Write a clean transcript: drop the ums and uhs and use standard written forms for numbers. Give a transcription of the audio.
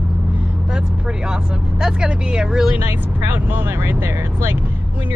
That's pretty awesome. That's gotta be a really nice, proud moment right there. It's like when